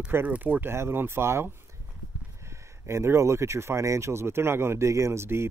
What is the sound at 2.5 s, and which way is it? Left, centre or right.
Speech, right.